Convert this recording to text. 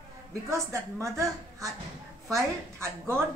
Because that mother had filed, had gone.